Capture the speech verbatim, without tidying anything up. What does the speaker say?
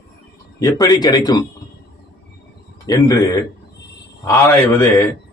எப்படி கிடைக்கும் என்று ஆராய்வது.